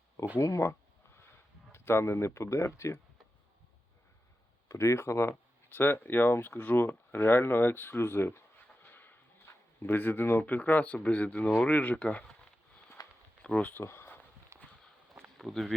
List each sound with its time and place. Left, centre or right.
0.6 s a sound: left
1.7 s speech: left
4.7 s speech: left
5.6 s speech: left
8.8 s a sound: left
9.8 s speech: left
13.0 s walk: left
13.4 s speech: left
13.8 s a sound: left
14.5 s walk: right
15.4 s speech: centre